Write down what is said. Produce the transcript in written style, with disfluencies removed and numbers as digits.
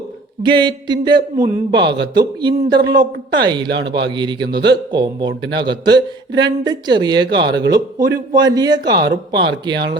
ഗേറ്റിന്റെ മുൻഭാഗത്തും ഇന്റർലോക്ക് ടൈലാണ് പാകിയിരിക്കുന്നത്. കോമ്പൗണ്ടിനകത്ത് രണ്ട് ചെറിയ കാറുകളും ഒരു വലിയ കാറും പാർക്ക് ചെയ്യാനുള്ള